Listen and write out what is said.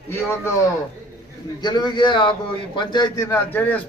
ಈ ಒಂದು ಗೆಲುವಿಗೆ ಹಾಗೂ ಈ ಪಂಚಾಯತಿನ JDS.